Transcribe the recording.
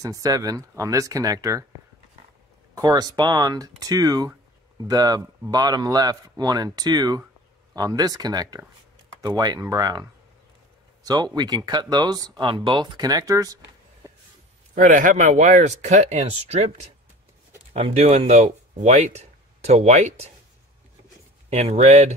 And 7 on this connector correspond to the bottom left 1 and 2 on this connector, the white and brown. So we can cut those on both connectors. All right, I have my wires cut and stripped. I'm doing the white to white and red.